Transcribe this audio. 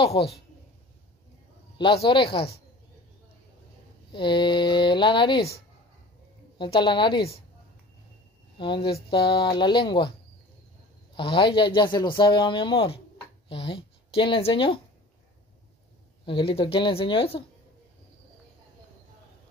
Ojos, las orejas, la nariz. ¿Dónde está la nariz? ¿Dónde está la lengua? Ay, ya se lo sabe, mi amor. Ay, ¿quién le enseñó? Angelito, ¿quién le enseñó eso?